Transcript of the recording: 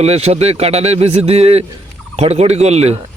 এর সাথে কাঁঠালের বিচি দিয়ে খড়খড়ি করলে।